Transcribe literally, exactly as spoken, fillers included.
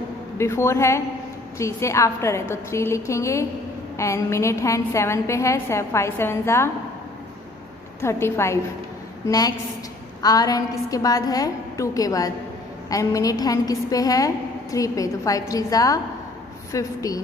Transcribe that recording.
Before है, three से after है, तो थ्री लिखेंगे। And minute hand seven पे है, फाइव सेवन ज़ा thirty five. Next hour hand किसके बाद है? टू के बाद। And minute hand किस पे है? थ्री पे, तो फाइव थ्री ज़ा फिफ्टीन।